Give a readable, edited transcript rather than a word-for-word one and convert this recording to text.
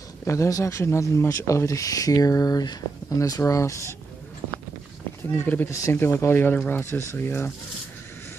Yeah, there's actually nothing much over here on this Ross. I think it's gonna be the same thing like all the other Rosses, so yeah.